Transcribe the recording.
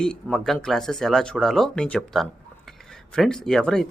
మగ్గం క్లాసెస్ ఎలా చూడాలో నేను చెప్తాను. ఫ్రెండ్స్, ఎవరైతే